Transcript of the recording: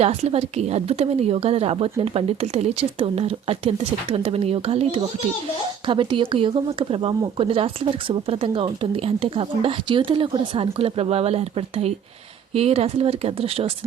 రాశుల వారికి అద్భుతమైన యోగాలు రాబోతుందని పండితులు తెలియజేస్తూ ఉన్నారు. అత్యంత శక్తివంతమైన యోగాలు ఇది ఒకటి. కాబట్టి ఈ యొక్క యోగం యొక్క ప్రభావము కొన్ని రాశుల వారికి శుభప్రదంగా ఉంటుంది. అంతేకాకుండా జీవితంలో కూడా సానుకూల ప్రభావాలు ఏర్పడతాయి. ఏ ఏ రాశుల వారికి అదృష్టం వస్తుంది?